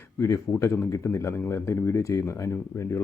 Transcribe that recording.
Video footage ഒന്നും കിട്ടുന്നില്ല, നിങ്ങൾ എന്തെങ്കിലും വീഡിയോ ചെയ്യുന്നു അതിന് വേണ്ടിയുള്ള.